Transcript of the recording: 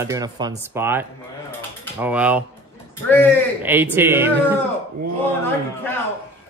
Doing a fun spot. Wow. Oh well. 3, 18. 2, 1. I can count.